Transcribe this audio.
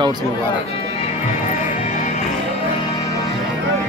Urs Mubarak.